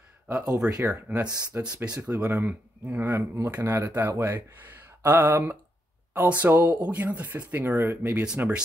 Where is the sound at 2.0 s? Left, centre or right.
Right.